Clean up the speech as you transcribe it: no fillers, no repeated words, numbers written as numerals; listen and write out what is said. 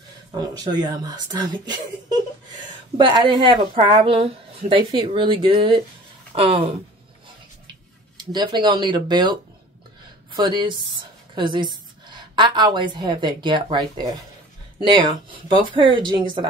I want to show y'all my stomach. But I didn't have a problem. They fit really good. Definitely gonna need a belt for this because I always have that gap right there. Now, both pair of jeans that